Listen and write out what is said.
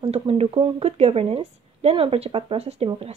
untuk mendukung good governance dan mempercepat proses demokrasi.